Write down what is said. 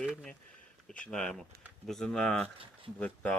Гривні. Починаємо. Бузина Black.